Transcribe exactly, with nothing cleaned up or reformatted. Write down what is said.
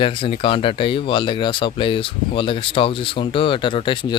డీలర్స్ని contact అయ్యి వాళ్ళ దగ్గర సప్లై చేసుకు వాళ్ళ దగ్గర స్టాక్ తీసుకుంటూ అట్లా రొటేషన్.